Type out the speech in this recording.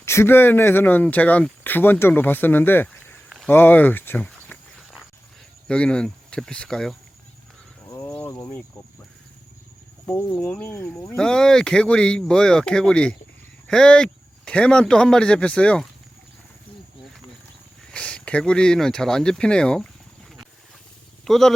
주변에서는 제가 한 두 번 정도 봤었는데, 아유 참, 여기는 잡혔을까요? โอ้ยบ่มีกบเลยปูบ่มีบ่มี 아이, 개구리 뭐요, 개구리. 헤이, 개만 또 한 마리 잡혔어요. 개구리는 잘 안 잡히네요. 또 다른.